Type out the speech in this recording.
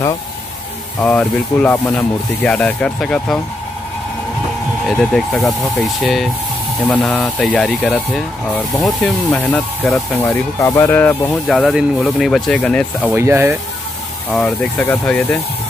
हो और बिल्कुल आप मन ह मूर्ति के ऑर्डर कर सकत हो। ये दे देख सकत हो कैसे एमन ह तैयारी करत हे और बहुत ही मेहनत करत संगवारी हो, काबर बहुत ज़्यादा दिन घलोक नहीं बचे, गणेश अवैया है। और देख सकत हो ये दे।